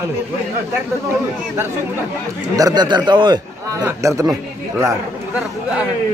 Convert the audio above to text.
Dăr, dăr, dăr tơ ôi. Dăr tơ noh. La.